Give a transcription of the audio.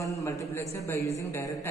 Multiplexer by using direct.